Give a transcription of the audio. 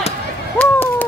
Woo!